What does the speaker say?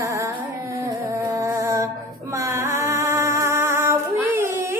Mawi.